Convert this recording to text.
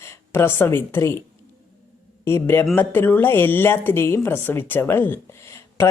പ്രസവിത്രി, ഈ ബ്രഹ്മത്തിലുള്ള എല്ലാത്തിനെയും പ്രസവിച്ചവൾ.